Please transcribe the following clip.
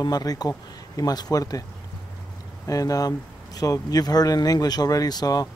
Más Rico y Más Fuerte. And so you've heard it in English already, so.